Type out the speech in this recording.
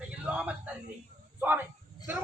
இல்லாமல் தருகிறேன் சுவாமி.